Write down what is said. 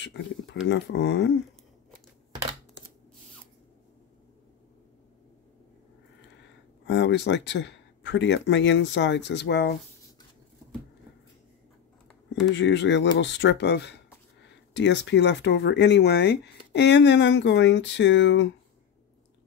I didn't put enough on. I always like to pretty up my insides as well. There's usually a little strip of DSP left over anyway. And then I'm going to